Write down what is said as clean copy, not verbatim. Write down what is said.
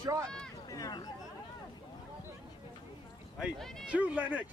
Shot. Hey, shoot, Lennox.